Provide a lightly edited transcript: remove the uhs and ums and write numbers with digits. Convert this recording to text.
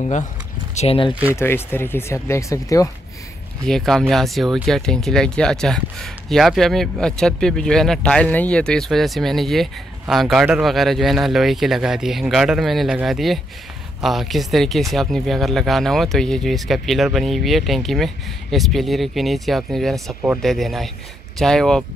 Channel पे। तो इस तरीके से आप देख सकते हो ये काम यहाँ से हो गया, टैंकी लग गया। अच्छा, यहाँ पे हमें छत पे भी जो है ना टाइल नहीं है, तो इस वजह से मैंने ये गार्डर वगैरह जो है ना लोहे के लगा दिए। गार्डर मैंने लगा दिए। किस तरीके से आपने भी अगर लगाना हो तो ये जो इसका पिलर बनी हुई है टैंकी में, इस पिलर के नीचे आपने जो है ना सपोर्ट दे देना है, चाहे वो।